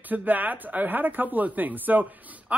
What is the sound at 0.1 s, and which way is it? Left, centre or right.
Speech, right.